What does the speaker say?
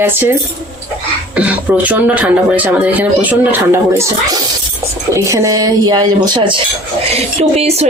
আছে। প্রচন্ড ঠান্ডা পড়েছে আমাদের এখানে, প্রচন্ড ঠান্ডা পড়েছে। এখানে হিয়া এই যে বসে আছে, টু পিস।